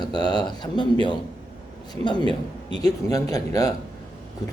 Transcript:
3만 명, 10만 명 이게 중요한 게 아니라 그.